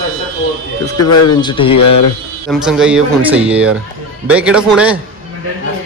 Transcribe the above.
55 inch ठीक है यार। सैमसंग का ये फोन सही है यार। भाई केह्ड़ा फोन है?